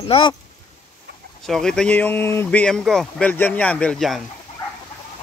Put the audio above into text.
No? So kita niyo yung BM ko, Belgian yan, Belgian.